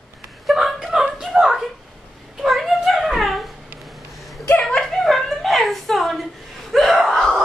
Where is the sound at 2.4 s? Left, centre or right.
Centre.